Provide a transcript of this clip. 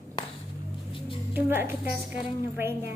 Coba kita sekarang nyobain ya.